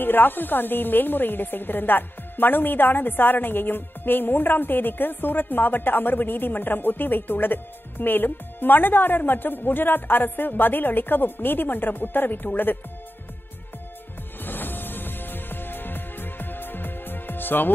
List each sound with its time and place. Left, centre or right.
0.0 s speech: left
14.4 s music: left